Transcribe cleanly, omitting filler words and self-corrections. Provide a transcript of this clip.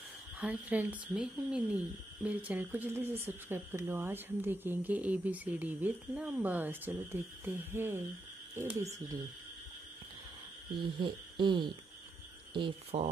Hi friends, मैं हूँ mini. मेरे चैनल को जल्दी से सब्सक्राइब कर लो। आज हम देखेंगे ABCD with numbers. चलो देखते हैं ABCD। ये है A, A for।